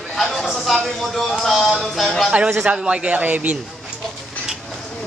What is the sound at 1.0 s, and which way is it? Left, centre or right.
Speech, centre.